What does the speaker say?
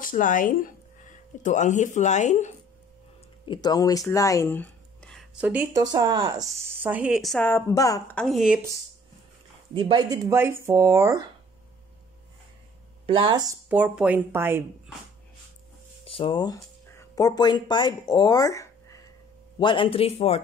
Line, ito ang hip line, ito ang waistline. So dito sa back, ang hips divided by 4 plus 4.5. So 4.5 or 1 3/4.